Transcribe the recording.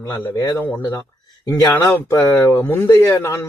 இல்ல, வேதம் ஒண்ணுதான் இங்க. ஆனா இப்ப முந்தைய நான்.